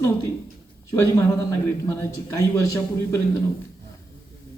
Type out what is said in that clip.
नव्हती शिवाजी महाराजांना ग्रेट म्हणायची, काही वर्षापूर्वीपर्यंत नव्हती.